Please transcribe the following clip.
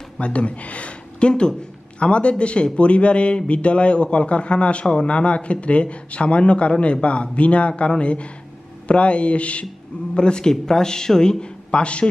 মাধ্যমে। কিন্তু আমাদের দেশে পরিবারে, বিদ্যালয় ও কলকারখানা সহ নানা ক্ষেত্রে সামান্য কারণে বা বিনা কারণে প্রায়শই 500।